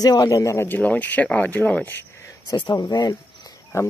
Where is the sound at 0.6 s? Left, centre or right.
Left.